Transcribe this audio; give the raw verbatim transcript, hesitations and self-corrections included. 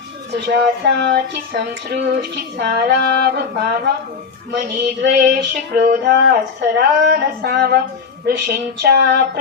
तुझ्यासाठी संसृष्टीचा लाभ व्हावा, मनी द्वेष क्रोधा सरा नसावा, ऋषींच्या.